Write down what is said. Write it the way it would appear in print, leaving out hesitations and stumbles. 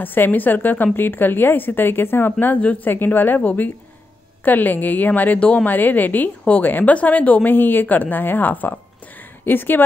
Semi circle complete कर लिया। इसी तरीके से हम अपना जो सेकंड वाला है वो भी कर लेंगे। ये हमारे दो हमारे रेडी हो गए हैं। बस हमें दो में ही ये करना है, हाफ हाफ। इसके बाद।